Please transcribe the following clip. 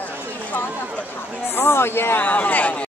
Oh, yeah.